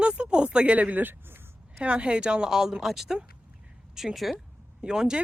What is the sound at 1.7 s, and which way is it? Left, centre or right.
Speech, right.